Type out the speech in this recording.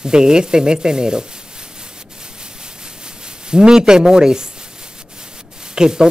De este mes de enero. Mi temor es que todo